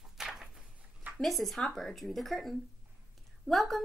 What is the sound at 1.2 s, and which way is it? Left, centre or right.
Speech, centre.